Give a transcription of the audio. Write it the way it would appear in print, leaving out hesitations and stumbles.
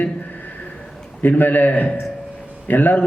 ಇನ್ಮೇಲೆ ಎಲ್ಲರಿಗೂ.